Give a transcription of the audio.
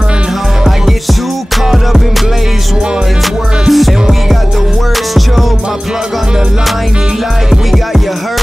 I get too caught up in blaze one. It's worse. And we got the worst choke. My plug on the line, he like, we got your hurt.